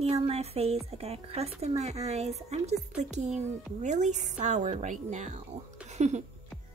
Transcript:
On my face, I got crust in my eyes. I'm just looking really sour right now.